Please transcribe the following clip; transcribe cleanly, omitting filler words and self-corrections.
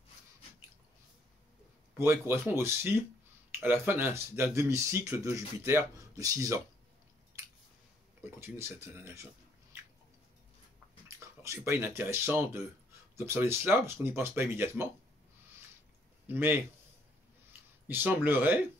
pourrait correspondre aussi à la fin d'un demi-cycle de Jupiter de 6 ans. On va continuer cette analyse. Alors, c'est pas inintéressant d'observer cela, parce qu'on n'y pense pas immédiatement, mais il semblerait